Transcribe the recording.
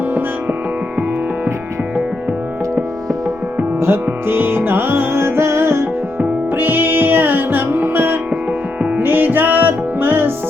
ಭಕ್ತಿನಾದ ಪ್ರಿಯ ನಮ್ಮ ನಿಜಾತ್ಮ.